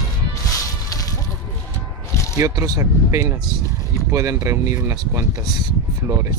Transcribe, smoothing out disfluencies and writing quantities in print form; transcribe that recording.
Y otros apenas y pueden reunir unas cuantas flores.